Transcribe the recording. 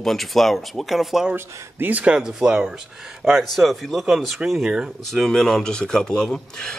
Bunch of flowers. What kind of flowers? These kinds of flowers. All right, so if you look on the screen here, zoom in on just a couple of them.